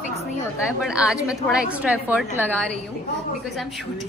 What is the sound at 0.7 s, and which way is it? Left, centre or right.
A woman's voice, centre.